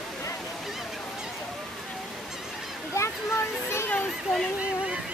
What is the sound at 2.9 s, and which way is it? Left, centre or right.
Speech, left.